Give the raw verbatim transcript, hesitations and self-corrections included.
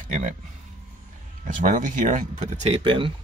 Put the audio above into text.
in it. It's right over here. You put the tape in.